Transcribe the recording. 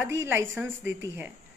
ही licence देती है।